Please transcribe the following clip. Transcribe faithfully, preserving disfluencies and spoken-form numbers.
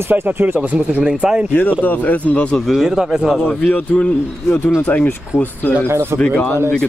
Fleisch natürlich, aber es muss nicht unbedingt sein. Jeder darf essen, was er will. Jeder darf essen, was er will. Aber wir tun, wir tun uns eigentlich großteils Ja, keiner vegan, weil er jetzt